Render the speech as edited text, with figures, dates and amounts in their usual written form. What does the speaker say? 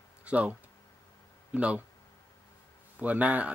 So, you know, well,